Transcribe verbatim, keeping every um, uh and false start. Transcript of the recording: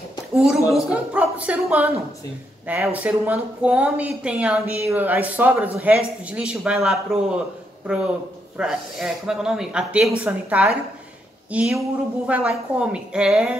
O urubu com o próprio ser humano. Sim. Né? O ser humano come, tem ali as sobras, o resto de lixo vai lá pro, pro, pro é, como é que é o nome? Aterro sanitário, e o urubu vai lá e come. É.